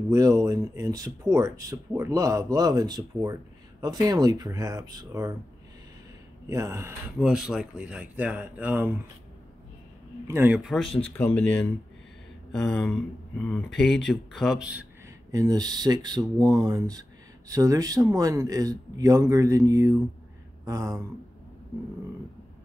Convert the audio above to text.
Will and support, love and support of family perhaps, or yeah, most likely like that. Now your person's coming in, Page of Cups and the Six of Wands. So there's someone is younger than you.